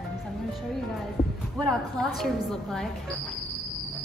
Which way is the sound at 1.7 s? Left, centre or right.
Centre.